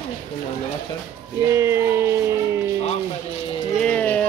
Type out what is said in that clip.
Yay! Yeah!